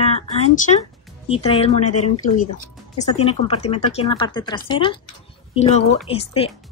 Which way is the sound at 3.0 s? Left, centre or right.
Centre.